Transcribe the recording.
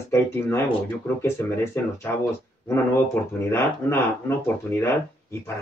SkyTeam nuevo. Yo creo que se merecen los chavos una nueva oportunidad, una oportunidad y para